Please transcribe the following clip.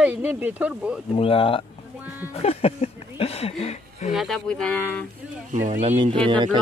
မုၢ်ဂၤ မုၢ်ဂၤတၢ်ပှ့ၤသးညါ, မ့ၢ်နမ့ၢ်